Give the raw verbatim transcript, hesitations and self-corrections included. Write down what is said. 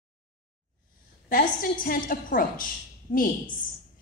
Best intent approach means